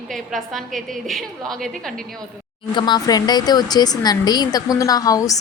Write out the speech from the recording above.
ఇంకా ప్రస్తుతానికి అయితే ఇదే వ్లాగ్ అయితే కంటిన్యూ అవుతుంది. ఇంకా మా ఫ్రెండ్ అయితే వచ్చేసిందండి. ఇంతకుముందు నా హౌస్.